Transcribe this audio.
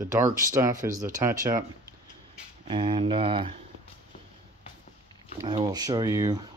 The dark stuff is the touch-up, and I will show you.